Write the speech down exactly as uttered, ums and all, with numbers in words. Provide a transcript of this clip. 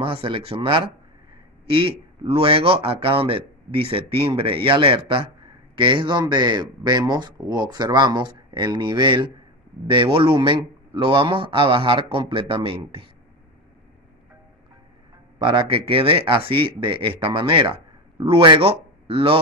A seleccionar y luego acá donde dice timbre y alerta, que es donde vemos u observamos el nivel de volumen, lo vamos a bajar completamente para que quede así de esta manera. Luego lo